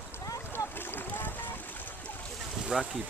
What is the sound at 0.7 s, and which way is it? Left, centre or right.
Boat, left.